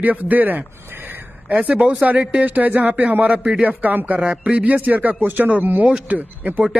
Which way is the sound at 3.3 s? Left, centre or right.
Right.